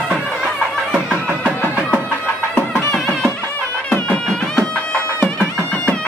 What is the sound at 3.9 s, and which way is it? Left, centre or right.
Music, centre.